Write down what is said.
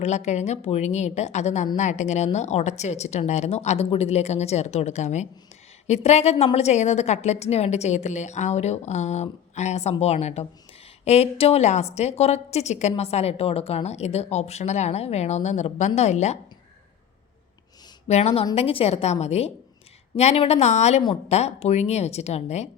ഉരുളക്കിഴങ്ങ് പുഴുങ്ങിയിട്ട് അത് നന്നായിട്ട് ഇങ്ങനെ ഒന്ന് ഉടച്ച് വെച്ചിട്ടുണ്ടായിരുന്നു. അതും കൂടി ഇതിലേക്ക് അങ്ങ് ചേർത്ത് കൊടുക്കാമേ. ഇത്രയൊക്കെ നമ്മൾ ചെയ്യുന്നത് കട്ട്ലറ്റിന് വേണ്ടി ചെയ്യത്തില്ലേ, ആ ഒരു സംഭവമാണ് കേട്ടോ. ഏറ്റവും ലാസ്റ്റ് കുറച്ച് ചിക്കൻ മസാല ഇട്ട് കൊടുക്കുകയാണ്. ഇത് ഓപ്ഷണലാണ്, വേണമെന്ന് നിർബന്ധമില്ല, വേണമെന്നുണ്ടെങ്കിൽ ചേർത്താൽ മതി. ഞാനിവിടെ 4 മുട്ട പുഴുങ്ങി വെച്ചിട്ടുണ്ട്.